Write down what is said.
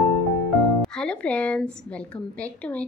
Hello friends, welcome back to my